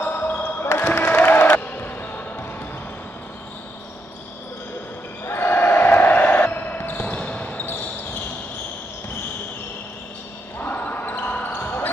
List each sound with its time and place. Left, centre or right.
0.0 s music: left
5.2 s basketball bounce: left
10.6 s basketball bounce: left